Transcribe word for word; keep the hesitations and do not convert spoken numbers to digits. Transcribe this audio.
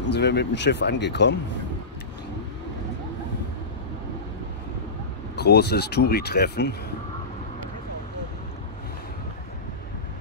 Sind wir mit dem Schiff angekommen. Großes Touri-Treffen.